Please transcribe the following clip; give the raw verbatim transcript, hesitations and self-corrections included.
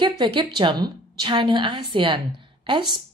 w w chấm china asean s.